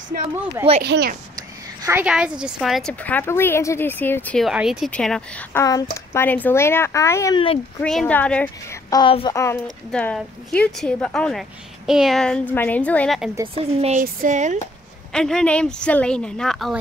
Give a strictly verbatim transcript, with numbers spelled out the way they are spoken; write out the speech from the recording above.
Now move it. Wait, hang on. Hi guys, I just wanted to properly introduce you to our YouTube channel. Um, my name's Elena. I am the granddaughter of um, the YouTube owner. And my name's Elena, and this is Mason. And her name's Selena, not Elena.